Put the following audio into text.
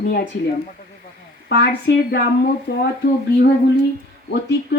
নিয়াছিলেন। পার্শ্বের গ্রাম্য পথ ও গৃহগুলি অতিক্রম।